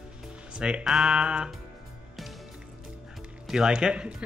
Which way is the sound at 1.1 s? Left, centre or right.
Right.